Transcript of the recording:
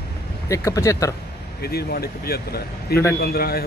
175۔ ایہدی ڈیمانڈ 175 ہے۔ PB 15۔